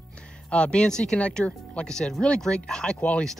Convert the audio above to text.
BNC connector, like I said, really great high quality stuff.